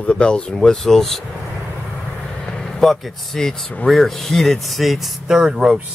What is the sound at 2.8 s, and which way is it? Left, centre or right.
Speech, centre.